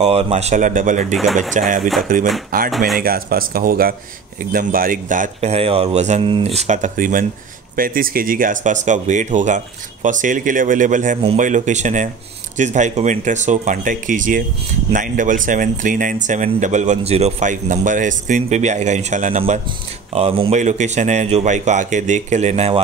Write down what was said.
और माशाल्लाह डबल हड्डी का बच्चा है। अभी तकरीबन 8 महीने के आसपास का होगा, एकदम बारीक दांत पे है और वज़न इसका तकरीबन 35 kg के आसपास का वेट होगा। फॉर सेल के लिए अवेलेबल है, मुंबई लोकेशन है। जिस भाई को भी इंटरेस्ट हो कांटेक्ट कीजिए। 9773971105 नंबर है, स्क्रीन पे भी आएगा इंशाल्लाह नंबर। और मुंबई लोकेशन है, जो भाई को आके देख के लेना है वो।